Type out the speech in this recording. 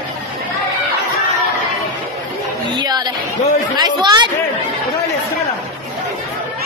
Yeah. Nice one! Morales, ka lang.